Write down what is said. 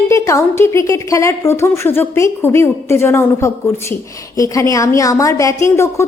County cricket খেলার প্রথম সুযোগ পেয়ে খুবই উত্তেজনা অনুভব করছি। এখানে আমি আমার ব্যাটিং দক্ষতা।